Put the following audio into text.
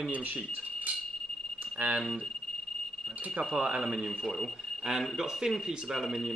Aluminium sheet, and pick up our aluminium foil, and we've got a thin piece of aluminium.